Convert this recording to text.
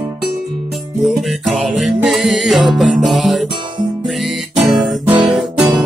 Will be calling me up and I won't return their call.